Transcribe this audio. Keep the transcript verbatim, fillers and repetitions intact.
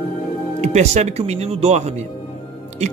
E percebe que o menino dorme. E